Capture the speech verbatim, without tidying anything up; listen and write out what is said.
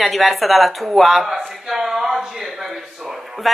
Diversa dalla tua. Allora, se chiamano oggi è per il sogno.